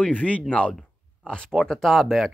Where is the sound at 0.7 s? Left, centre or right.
Centre.